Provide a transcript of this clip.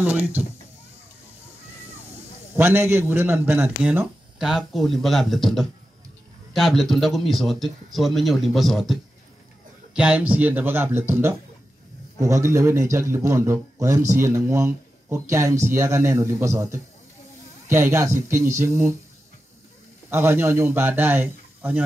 Loitu. Ko ane kekurenon Bernard Ng'eno, kaa ko olimbo Kapletundo. Kapletundo komi Sotik, so amenye olimbo Sotik. Kia MCA nebo Kapletundo, ko kakilewenech ak Libondo ko MCA neng'wong, ko kia MCA ak ane en olimbo Sotik. Kiayai kasit kenyisiek 5. Ak anyon baadaye, anyo.